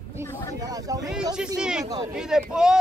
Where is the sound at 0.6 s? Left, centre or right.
Centre.